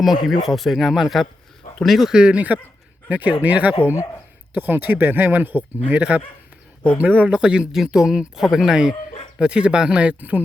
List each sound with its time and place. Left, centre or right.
0.0 s speech: centre
2.1 s speech: centre